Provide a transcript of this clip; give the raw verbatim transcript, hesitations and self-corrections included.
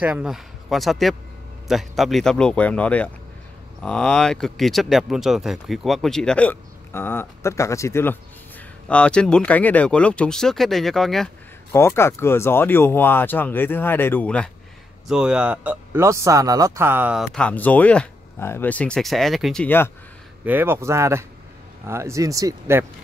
Xem quan sát tiếp. Đây, tắp ly tắp lô của em nó đây ạ. Đấy, cực kỳ chất đẹp luôn cho toàn thể quý cô bác quý chị đây. À, tất cả các chi tiết luôn. À, trên bốn cánh này đều có lốc chống xước hết đây nha các bác nhé. Có cả cửa gió điều hòa cho hàng ghế thứ hai đầy đủ này. Rồi à, lót sàn là lót thả, thảm rối này. Đấy, vệ sinh sạch sẽ nhé quý anh chị nhá. Ghế bọc da đây. Đấy, zin xịn đẹp.